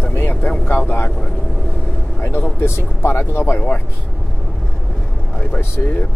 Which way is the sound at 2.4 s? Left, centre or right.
Left.